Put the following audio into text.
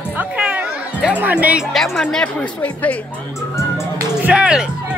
Okay. That my niece, that my nephew, Sweet Pea. Shirley.